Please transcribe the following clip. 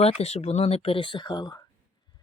Щоб воно не пересихало.